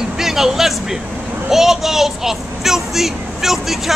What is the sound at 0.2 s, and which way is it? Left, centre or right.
A child's voice, centre.